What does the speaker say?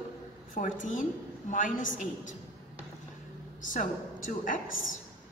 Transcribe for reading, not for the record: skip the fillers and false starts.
14 minus 8. So 2x.